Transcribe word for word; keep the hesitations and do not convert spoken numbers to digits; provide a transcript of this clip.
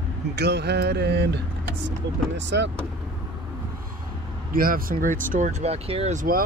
Go ahead and let's open this up. You have some great storage back here as well.